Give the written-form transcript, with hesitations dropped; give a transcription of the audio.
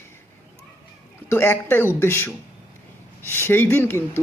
তো একটাই উদ্দেশ্য, সেই দিন কিন্তু।